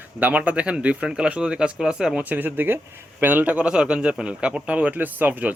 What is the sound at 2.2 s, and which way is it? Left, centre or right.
A man's voice, right.